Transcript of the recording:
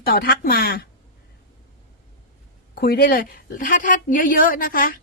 ต่อทักมา คุยได้เลย ถ้าเยอะๆนะคะ